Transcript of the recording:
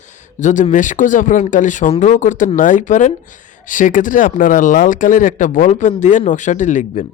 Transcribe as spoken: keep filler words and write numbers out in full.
যদি মেশকো জাফরান কালি সংগ্রহ করতে নাই পারেন, সেক্ষেত্রে আপনারা লাল কালির একটা বল পেন দিয়ে নকশাটি লিখবেন।